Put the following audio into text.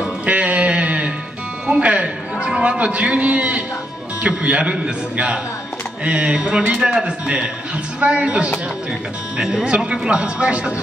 今回うちのバンド12曲やるんですが、このリーダーがですね、発売年というかですね、その曲の発売した年。